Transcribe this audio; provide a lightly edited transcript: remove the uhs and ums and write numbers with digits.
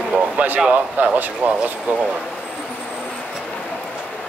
无，莫收哦，等下我想看，我思考看。